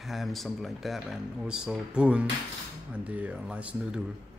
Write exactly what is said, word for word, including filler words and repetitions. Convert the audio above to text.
Ham, something like that, and also bún and the uh, rice noodle.